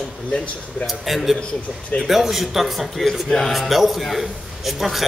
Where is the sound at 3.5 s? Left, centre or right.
Centre.